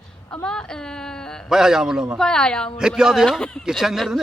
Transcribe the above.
Ama Bayağı yağmurlu ama. Bayağı yağmurlu. Hep yağdı ya. Geçenlerde.